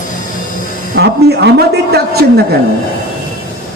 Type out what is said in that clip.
আপনি আমাদের ডাকছেন না কেন?